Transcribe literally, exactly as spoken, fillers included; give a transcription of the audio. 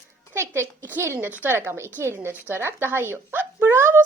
Tek tek iki elinle tutarak ama iki elinle tutarak daha iyi. Bak, bravo.